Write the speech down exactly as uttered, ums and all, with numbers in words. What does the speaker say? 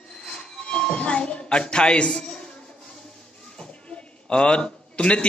अट्ठाईस। और तुमने।